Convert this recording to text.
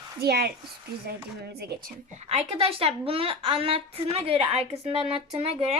Diğer sürpriz hediyemize geçelim. Arkadaşlar, bunu anlattığına göre, arkasında anlattığına göre.